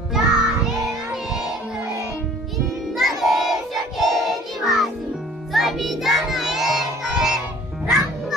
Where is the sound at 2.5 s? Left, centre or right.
Centre.